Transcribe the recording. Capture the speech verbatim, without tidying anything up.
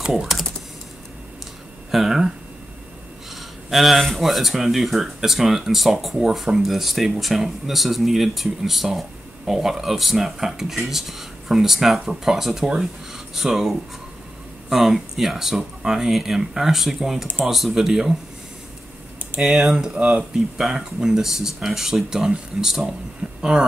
Core. Enter. And then what it's gonna do here, it's gonna install core from the stable channel. This is needed to install a lot of Snap packages from the Snap repository. So, um, yeah, so I am actually going to pause the video and, uh, be back when this is actually done installing. All right.